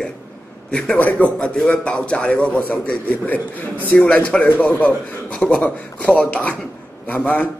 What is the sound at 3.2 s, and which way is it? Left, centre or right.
Speech, left.